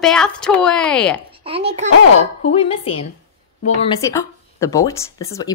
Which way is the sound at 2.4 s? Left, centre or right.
Centre.